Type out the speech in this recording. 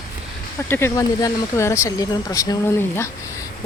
ഒറ്റയ്ക്കൊക്കെ വന്നിരുന്നാൽ നമുക്ക് വേറെ ശല്യങ്ങളും പ്രശ്നങ്ങളൊന്നുമില്ല.